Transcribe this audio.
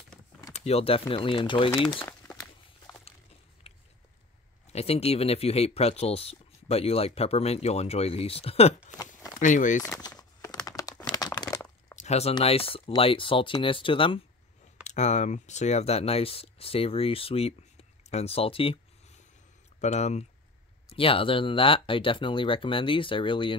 You'll definitely enjoy these. I think even if you hate pretzels, but you like peppermint, you'll enjoy these. Anyways, has a nice light saltiness to them. So you have that nice savory, sweet, and salty. But yeah, other than that, I definitely recommend these. I really